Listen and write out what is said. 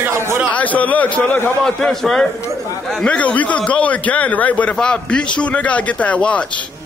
Alright, so look, how about this, right? Nigga, we could go again, right? But if I beat you, nigga, I get that watch.